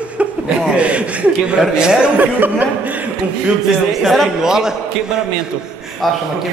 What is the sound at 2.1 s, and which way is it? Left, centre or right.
Speech, right.